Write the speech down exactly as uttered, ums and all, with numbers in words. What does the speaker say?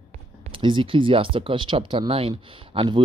is Ecclesiasticus chapter nine and verse.